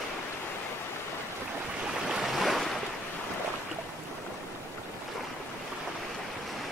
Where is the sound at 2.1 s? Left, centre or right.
Centre.